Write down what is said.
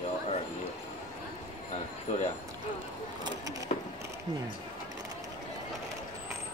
126，嗯，就这样。嗯。